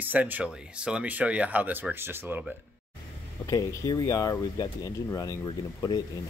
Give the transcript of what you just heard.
Essentially. So let me show you how this works just a little bit. Okay, here we are. We've got the engine running. We're going to put it in